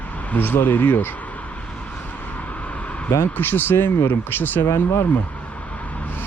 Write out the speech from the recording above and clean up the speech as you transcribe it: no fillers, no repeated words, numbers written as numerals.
Buzlar eriyor. Ben kışı sevmiyorum. Kışı seven var mı?